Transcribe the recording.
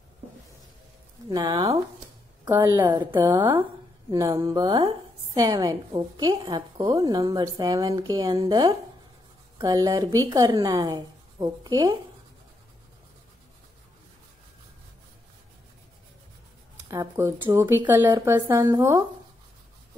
Now colour the number 7. Okay, आपको number 7 के अंदर कलर भी करना है। ओके, आपको जो भी कलर पसंद हो।